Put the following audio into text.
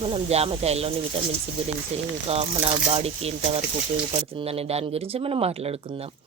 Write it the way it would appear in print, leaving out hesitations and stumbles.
మనం జామకాయలోని విటమిన్స్ గురించి, ఇంకా మన బాడీకి ఎంతవరకు ఉపయోగపడుతుందనే దాని గురించి మనం మాట్లాడుకుందాం.